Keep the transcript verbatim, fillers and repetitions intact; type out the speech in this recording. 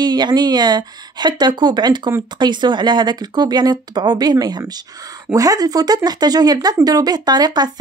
يعني حتى كوب عندكم تقيسوه على هذاك الكوب يعني تطبعوا به ما يهمش. وهذا الفتات نحتاجوه يا البنات نديروا به الطريقة.